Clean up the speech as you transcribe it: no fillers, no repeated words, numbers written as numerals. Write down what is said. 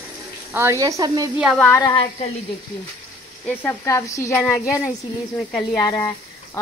और ये सब में भी अब आ रहा है कली, देखिए ये सब का अब सीजन आ गया ना, इसीलिए इसमें कली आ रहा है।